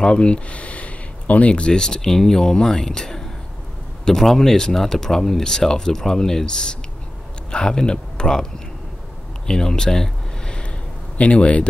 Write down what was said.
Problem only exists in your mind. The problem is not the problem itself. The problem is having a problem. You know what I'm saying? Anyway,